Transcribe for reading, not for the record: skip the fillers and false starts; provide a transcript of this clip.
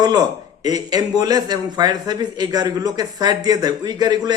হলো এই অ্যাম্বুলেন্স এবং ফায়ার সার্ভিস এই গাড়িগুলোকে সাইড দিয়ে দেয়। ওই গাড়িগুলো।